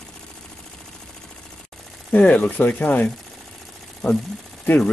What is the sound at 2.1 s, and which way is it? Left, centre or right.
Speech, left.